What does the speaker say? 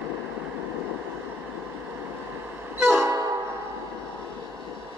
(no speech)